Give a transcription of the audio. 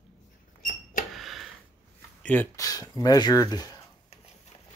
It measured.